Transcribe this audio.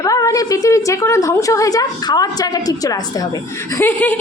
এবার মানে পৃথিবীর যে কোনো ধ্বংস হয়ে যাক, খাওয়ার জায়গা ঠিক চলে আসতে হবে।